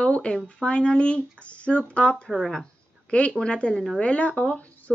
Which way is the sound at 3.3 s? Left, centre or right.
Left.